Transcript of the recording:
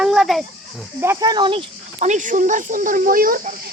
বাংলাদেশ। দেখেন অনেক অনেক সুন্দর সুন্দর ময়ূর।